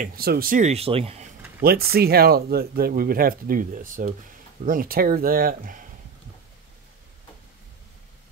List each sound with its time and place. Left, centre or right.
0.0 s speech: right
1.6 s speech: right